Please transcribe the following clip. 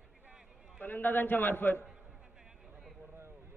फलंदाजांच्या मार्फत.